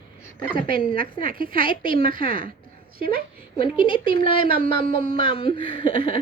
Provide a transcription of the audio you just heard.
ก็จะเป็นลักษณะคล้ายๆไอติมอะค่ะ ใช่ไหมเหมือนกินไอติมเลยมัมมัมมัมมัม